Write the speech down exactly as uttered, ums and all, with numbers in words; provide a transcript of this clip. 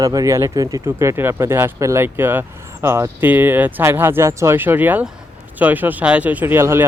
আরবের রিয়ালে twenty two ক্যারেটের আপনাদের আসবে লাইক চার হাজার ছয়শো রিয়াল, ছয়শো সাড়ে ছয়শো রিয়াল হলে।